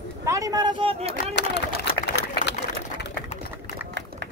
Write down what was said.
ताड़ी मारो जोर, ताड़ी मारो।